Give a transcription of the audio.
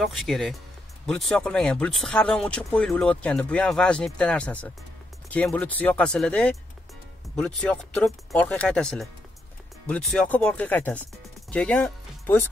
Yoqish kerak. Bluetooth yoqilmagan. Bluetooth har doim o'chirib qo'yilib ulayotganda, bu ham важный bitta narsasi. Keyin Bluetooth yoqasizlarda, Bluetooth yoqib turib orqaga qaytasizlar. Bluetooth yoqib orqaga qaytasiz. Keyin поиск.